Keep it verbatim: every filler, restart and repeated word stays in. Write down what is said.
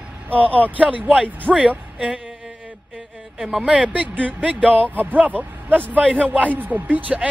Uh, uh, Kelly wife, Drea, and, and, and, and, and my man Big Dude, Big Dog, her brother. Let's invite him while he was gonna beat your ass.